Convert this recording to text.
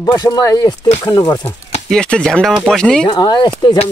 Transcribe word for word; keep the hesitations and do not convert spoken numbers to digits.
वर्षमा यस्तै खन्नुपर्छ। यस्तो झ्याम्टामा पस्ने? यस्तै।